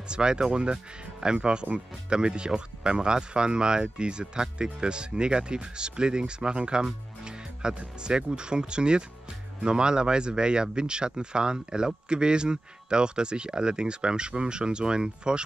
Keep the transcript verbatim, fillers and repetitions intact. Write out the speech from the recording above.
Zweite Runde, einfach um, damit ich auch beim Radfahren mal diese Taktik des Negativ-Splittings machen kann. Hat sehr gut funktioniert. Normalerweise wäre ja Windschattenfahren erlaubt gewesen, dadurch, dass ich allerdings beim Schwimmen schon so einen Vorsprung